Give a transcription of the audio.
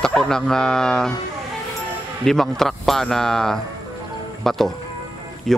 Ako ng 5 truck pa na bato. Yung